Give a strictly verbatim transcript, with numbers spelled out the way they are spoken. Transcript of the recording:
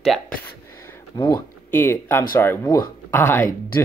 Depth. W, I, I'm sorry, W, I, D.